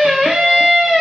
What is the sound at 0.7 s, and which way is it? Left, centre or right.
Music, centre.